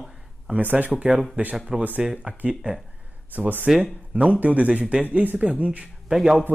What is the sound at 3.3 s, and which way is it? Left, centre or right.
Speech, right.